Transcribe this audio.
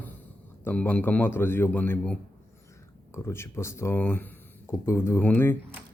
Там банкомат розйобаний був. Коротше, поставили. Купив двигуни.